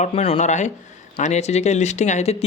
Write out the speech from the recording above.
Allotment होणार आहे आणि याचे जे काही लिस्टिंग आहे ते.